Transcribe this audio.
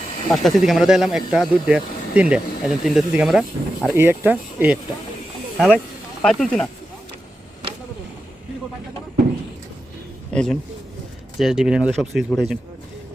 পাঁচটা CC camera দিলাম, একটা, দুইটা, তিনটে, একজন তিনটে সিসি ক্যামেরা, আর এই একটা, এই একটা। হ্যাঁ ভাই, পাইপ তুলছি না। এই জন্য জেএসডিবির মধ্যে সব সুইচ বোর্ড। এই জন্য।